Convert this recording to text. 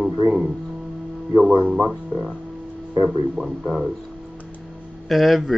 Dreams. You'll learn much there. Everyone does.